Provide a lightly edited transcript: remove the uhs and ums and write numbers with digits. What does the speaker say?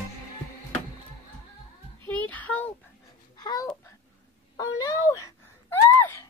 I need help. Help. Oh no. Ah!